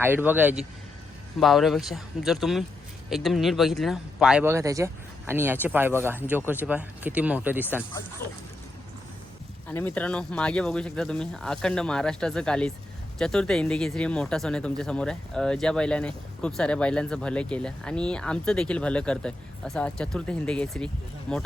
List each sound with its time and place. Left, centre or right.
0.0 s speech: centre
8.2 s speech: left
9.6 s speech: centre